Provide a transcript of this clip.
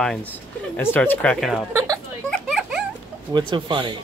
And starts cracking up. What's so funny?